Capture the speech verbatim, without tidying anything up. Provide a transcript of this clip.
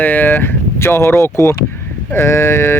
Цього року е,